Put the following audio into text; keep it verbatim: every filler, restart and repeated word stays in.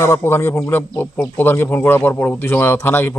আবার প্রধানকে ফোন করলাম, প- প- প্রধানকে ফোন করার পর পরবর্তী সময় থানায়।